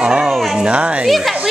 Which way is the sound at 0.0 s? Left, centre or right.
Right.